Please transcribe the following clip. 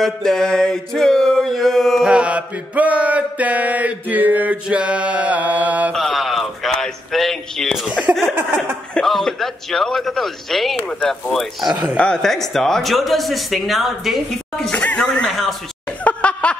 Birthday to you. Happy birthday, dear Jeff. Oh, guys, thank you. Oh, is that Joe? I thought that was Zane with that voice. Oh, thanks, dog. Joe does this thing now, Dave. He fucking just filling my house with shit.